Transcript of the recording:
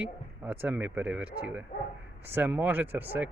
А це ми перевертіли. Все мажеться, все.